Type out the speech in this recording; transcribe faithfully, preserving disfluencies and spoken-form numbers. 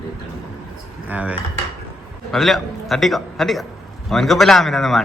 അതെ, അതില്ല, തട്ടിക്കോ തട്ടിക്കോ. ഓനക്കിപ്പോ ലാമിനൊന്നും വേണ്ട.